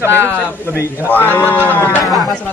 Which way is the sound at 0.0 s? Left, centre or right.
Right.